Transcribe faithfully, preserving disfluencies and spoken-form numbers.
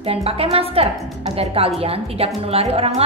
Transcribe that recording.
Dan pakai masker agar kalian tidak menulari orang lain.